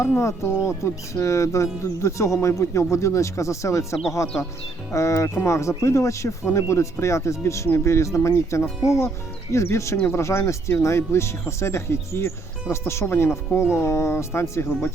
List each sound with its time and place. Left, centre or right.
0.0 s speech: left
4.9 s speech: left